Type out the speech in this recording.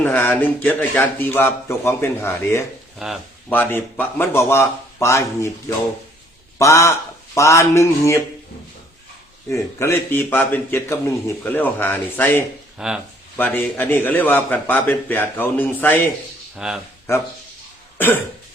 517 อาจารย์ตีว่าเจ้าของเป็นหาเด้ ครับ บาดนี้ปะมันบอกว่าปลาหีบเดียวปลาหนึ่งหีบเออก็เลยตีปลาเป็นเจ็ดกับหนึ่งหีบก็เลยเอาหานี่ใส่ ครับ บาดนี้อันนี้ก็เลยว่ากันปลาเป็นแปดเขาหนึ่งใส่ ครับ ครับ